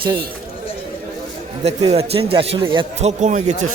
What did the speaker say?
দেখতে পাচ্ছেন যে আসলে এত কমে গেছে।